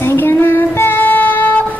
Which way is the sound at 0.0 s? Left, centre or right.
Left.